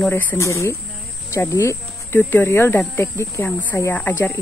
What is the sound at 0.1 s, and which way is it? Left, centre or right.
Speech, left.